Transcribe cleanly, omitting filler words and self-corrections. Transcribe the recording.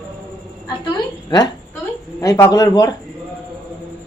আর তুমি? হ্যাঁ। তুমি? আমি পাগলের বর।